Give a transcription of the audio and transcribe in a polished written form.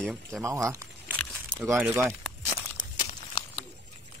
Chảy máu hả? Được rồi, được rồi.